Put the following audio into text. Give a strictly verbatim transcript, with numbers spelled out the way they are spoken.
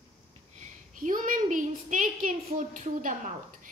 Human beings take in food through the mouth.